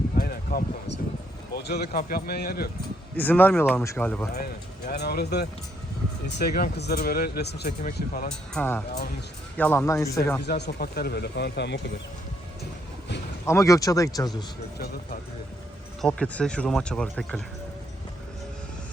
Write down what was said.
Aynen, kampta mesela. Bozcaada'da kamp yapmaya yer yok. İzin vermiyorlarmış galiba. Aynen. Yani orada Instagram kızları böyle resim çekmek için falan. Ha. Ya almış. Güzel, Yalandan Instagram. güzel sokakları böyle falan, tamam o kadar. Ama Gökçeada'ya gideceğiz diyorsun. Gökçeada tatil yeri. Top getirsek şurada maç yaparız tek kale.